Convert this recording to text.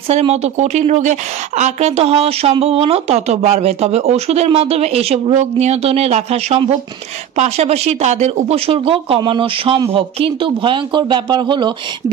ক্যান্সারের মতো কঠিন রোগে আক্রান্ত হওয়ার সম্ভাবনাও তত বাড়বে। তবে ওষুধের মাধ্যমে এসব রোগ নিয়ন্ত্রণে রাখা সম্ভব, পাশাপাশি তাদের উপসর্গ কমানো সম্ভব। কিন্তু ভয়ঙ্কর ব্যাপার হলো,